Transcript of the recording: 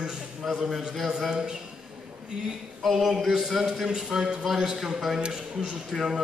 Mais ou menos 10 anos e ao longo destes anos temos feito várias campanhas cujo tema